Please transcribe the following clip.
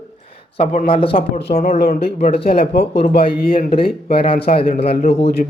നല്ല support zone ഉള്ളതുകൊണ്ട് ഇവിടെ ചിലപ്പോൾ ഒരു ബൈ എൻട്രി വരാൻ സാധ്യതയുണ്ട്. നല്ലൊരു ഹ്യൂജ്.